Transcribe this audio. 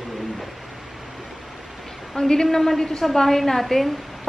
Ang dilim naman dito sa bahay natin.